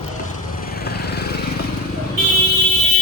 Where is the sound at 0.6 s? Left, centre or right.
Left.